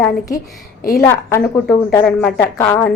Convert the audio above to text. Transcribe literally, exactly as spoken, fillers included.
దానికి ఇలా అనుకుంటూ ఉంటారనమాట. కానీ.